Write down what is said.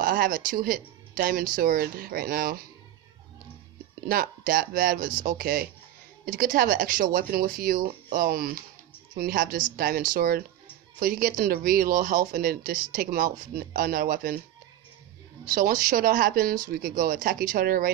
I have a 2-hit diamond sword right now. Not that bad, but it's okay. It's good to have an extra weapon with you when you have this diamond sword. So you can get them to really low health and then just take them out with another weapon. So once the showdown happens, we could go attack each other. Right.